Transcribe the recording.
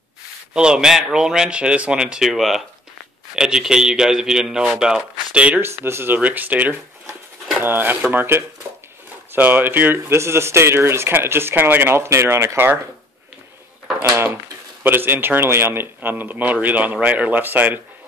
Hello, Matt Rolling Wrench. I just wanted to educate you guys if you didn't know about stators. This is a Rick stator, aftermarket. So if you're, this is a stator, it's kind of just kind of like an alternator on a car, but it's internally on the motor, either on the right or left side.